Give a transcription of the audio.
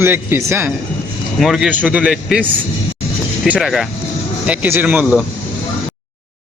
Leg piece, হ্যাঁ, মুরগির শুধু লেগ পিস 300 টাকা 1 কেজির মূল্য।